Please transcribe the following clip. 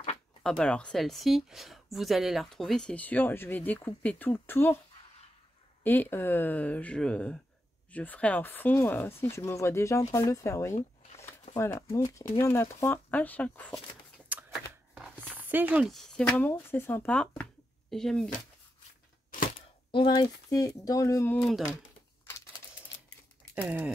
Ah bah alors celle-ci, vous allez la retrouver, c'est sûr. Je vais découper tout le tour et je ferai un fond aussi. Je me vois déjà en train de le faire, vous voyez. Voilà, donc il y en a trois à chaque fois. C'est joli, c'est vraiment, c'est sympa. J'aime bien. On va rester dans le monde.